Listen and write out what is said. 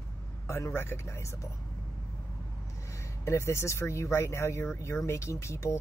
Unrecognizable. And if this is for you right now, you're making people